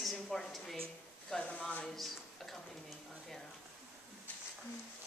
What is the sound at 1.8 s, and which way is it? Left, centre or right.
Drawer open or close, centre.